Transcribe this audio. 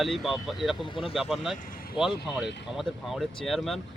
বা এরকম কোনো ব্যাপার নয়, অল ভাঙড়ের, আমাদের ভাঙড়ের চেয়ারম্যান।